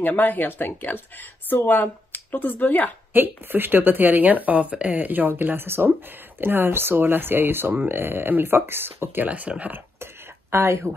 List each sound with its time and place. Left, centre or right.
0.2 s speech: left
3.1 s speech: right
5.7 s speech: right
6.4 s speech: right
9.2 s speech: right
10.5 s speech: right